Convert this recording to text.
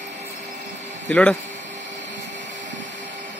ಇಲ್ಲೋಡ.